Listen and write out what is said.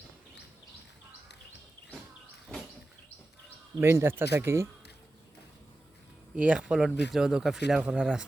Main রাস্তা থাকি এই এক প্লট ভিতরে দোকা ফিলার করা রাস্তা।